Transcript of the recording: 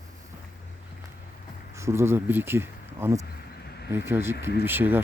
Şurada da bir iki anıt heykelcik gibi bir şeyler.